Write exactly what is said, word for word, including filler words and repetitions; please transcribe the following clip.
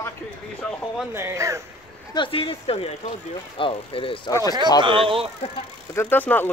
Be so horny. No, see, it is still here. I told you. Oh, it is. Oh, it's just covered. But that does not look.